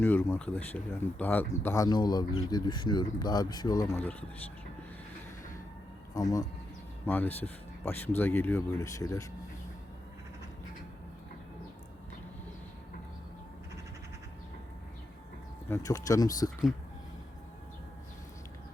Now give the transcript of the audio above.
Düşünüyorum arkadaşlar. Yani daha ne olabilir diye düşünüyorum. Daha bir şey olamaz arkadaşlar. Ama maalesef başımıza geliyor böyle şeyler. Yani çok canım sıkkın.